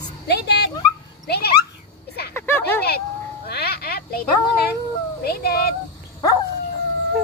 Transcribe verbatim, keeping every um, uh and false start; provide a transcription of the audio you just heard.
Play dead! Play dead! Isa. Play dead. Ah, ah, play dead muna. Play dead.